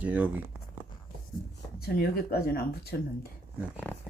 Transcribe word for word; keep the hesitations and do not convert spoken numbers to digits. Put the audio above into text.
이제 여기. 저는 여기까지는 안 붙였는데. 여기.